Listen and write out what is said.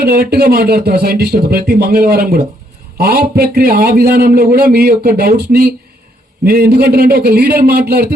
Direct గా మాట్లాడుతున్నారు సైంటిస్టులతో ప్రతి మంగళవారం కూడా. ఆ ప్రక్రియ, ఆ విధానంలో కూడా మీ యొక్క డౌట్స్ ని నేను ఎందుకంటున్నానంటే ఒక లీడర్ మాట్లాడితే.